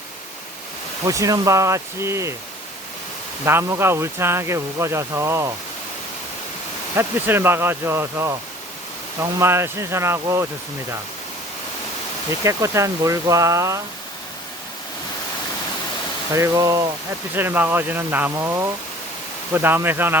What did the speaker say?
보시는 바와 같이 나무가 울창하게 우거져서 햇빛을 막아주어서 정말 신선하고 좋습니다. 이 깨끗한 물과 그리고 햇빛을 막아주는 나무, 그 나무에서